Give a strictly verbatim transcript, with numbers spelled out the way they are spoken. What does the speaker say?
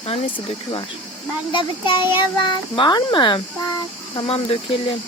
Annesi döküver. Bende bir tane var. Var mı? Var. Tamam, dökelim.